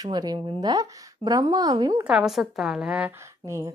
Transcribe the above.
இந்த பிரம்மாவின் கவசத்தால் நீங்கள்.